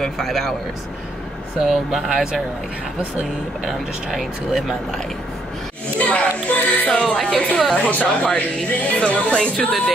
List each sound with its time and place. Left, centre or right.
0.0 s speech: centre
1.6 s speech: centre
3.6 s speech: centre
4.6 s speech: centre
5.9 s music: left
6.9 s music: centre
7.3 s speech: centre
7.9 s speech: left